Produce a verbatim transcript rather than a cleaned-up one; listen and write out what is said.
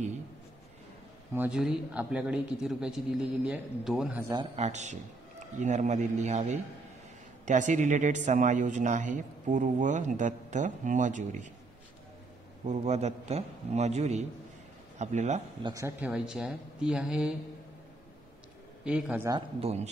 मजुरी आपल्याकडे किती रुपयाची दिली गेली आहे? दोन हजार आठशे. इनरमध्ये लिहावे. त्याशी रिलेटेड समायोजना आहे पूर्वदत्त मजुरी. पूर्वदत्त मजुरी आपल्याला लक्षात ठेवायची आहे, ती आहे एक हजार दोनशे.